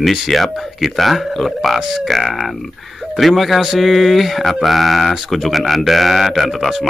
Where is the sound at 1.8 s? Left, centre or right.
Centre.